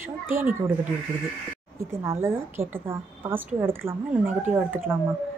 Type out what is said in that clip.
தேனி கூடு கட்டி இருக்கிறது. இது நல்லதா கெட்டதா? பாசிட்டிவாக எடுத்துக்கலாமா இல்லை நெகட்டிவாக எடுத்துக்கலாமா?